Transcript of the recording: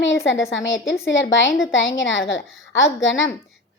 சென்ற சமயத்தில் சிலர் பயந்து தயங்கினார்கள். அக்கணம்.